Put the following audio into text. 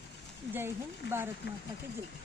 జై హింద్, భారత్ మాతాకి జై.